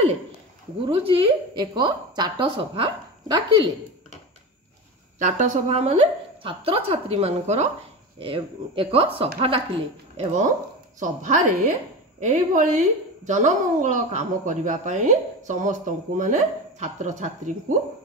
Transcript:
ଗୁରୁଜୀ ଏକ ଚାଟ ସଭା ଡାକିଲେ। ଚାଟ ସଭା ମାନେ ଛାତ୍ରଛାତ୍ରୀମାନଙ୍କର ଏକ ସଭା ଡାକିଲେ ଏବଂ ସଭାରେ ଏଇଭଳି ଜନମଙ୍ଗଳ କାମ କରିବା ପାଇଁ ସମସ୍ତଙ୍କୁ, ମାନେ ଛାତ୍ରଛାତ୍ରୀଙ୍କୁ।